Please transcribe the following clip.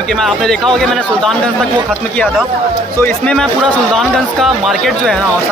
कि मैं आपने देखा होगा मैंने सुल्तानगंज तक वो ख़त्म किया था। सो इसमें मैं पूरा सुल्तानगंज का मार्केट जो है ना और